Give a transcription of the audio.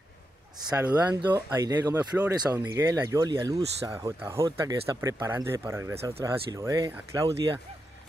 Saludando a Inés Gómez Flores, a don Miguel, a Yoli, a Luz, a JJ, que ya está preparándose para regresar otra vez a Siloé, a Claudia.